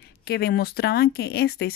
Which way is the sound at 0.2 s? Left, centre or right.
Left.